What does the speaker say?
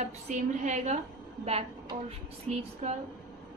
अब सेम रहेगा बैक और स्लीव्स का।